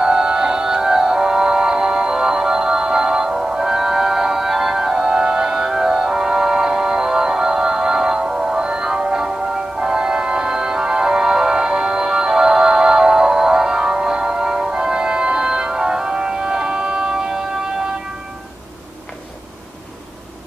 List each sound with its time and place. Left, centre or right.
0.0 s music: centre